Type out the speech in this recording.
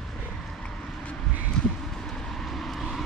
(no speech)